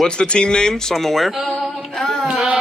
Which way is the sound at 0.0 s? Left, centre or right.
Left.